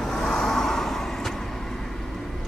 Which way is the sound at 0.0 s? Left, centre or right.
Centre.